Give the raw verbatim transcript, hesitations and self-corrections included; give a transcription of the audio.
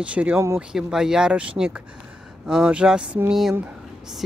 Черемухи, боярышник, жасмин.